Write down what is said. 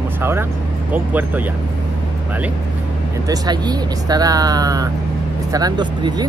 Ahora con Puertollano, ¿vale? Entonces allí estarán dos Prislines.